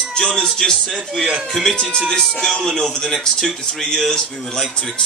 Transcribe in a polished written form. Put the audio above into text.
John has just said, we are committed to this school, and over the next 2 to 3 years we would like to